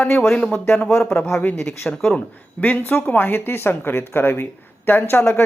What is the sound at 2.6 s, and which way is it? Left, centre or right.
Speech, left.